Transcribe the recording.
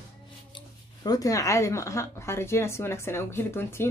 Rootigan caadi ma aha, waxaan rajeynaa si wanaagsan aa uga heli doontiin.